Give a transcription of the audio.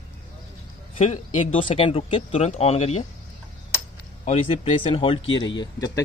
फिर 1-2 सेकेंड रुक के तुरंत ऑन करिए और इसे press and hold किए रहिए जब तक।